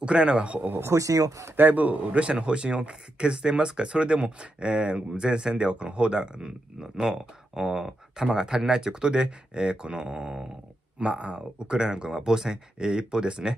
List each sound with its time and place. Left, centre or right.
0.0 s speech: right
1.6 s a man's voice: right
2.1 s speech: right